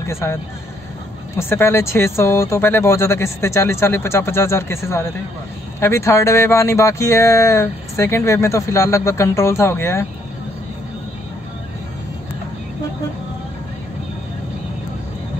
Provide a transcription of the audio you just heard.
के शायद। उससे पहले 600, तो पहले बहुत ज़्यादा केसेस थे, 40-40 50-50 हज़ार केसेस आ रहे थे। अभी थर्ड वेव आनी बाकी है, सेकेंड वेव में तो फ़िलहाल लगभग कंट्रोल सा हो गया है।